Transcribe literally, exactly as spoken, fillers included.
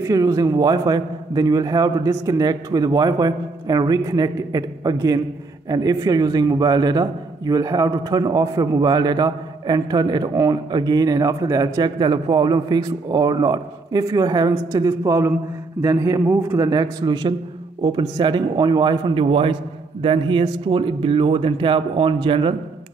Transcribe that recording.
If you're using Wi-Fi, then you will have to disconnect with Wi-Fi and reconnect it again. And if you're using mobile data, you will have to turn off your mobile data and turn it on again, and after that check that the problem fixed or not. If you are having still this problem, then here move to the next solution. Open setting on your iPhone device, then here scroll it below, then tap on general.